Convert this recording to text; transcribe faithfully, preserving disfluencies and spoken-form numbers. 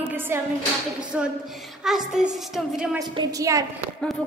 Găsit la un alt episod. Astăzi este un video mai special. M-am făcut.